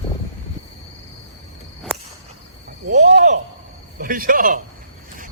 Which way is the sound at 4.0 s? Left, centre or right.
Right.